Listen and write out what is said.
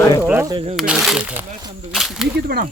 Madam.